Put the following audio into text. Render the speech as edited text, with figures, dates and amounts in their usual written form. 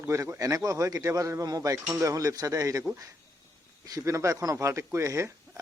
গৈ থাকোঁ, এনেকুৱা হয় কেতিয়াবা যেনিবা মই বাইকখন লৈ আহোঁ, লেফ্ট ছাইডে আহি থাকোঁ, সিপিনৰ পৰা এখন অভাৰটেক কৰি আহে।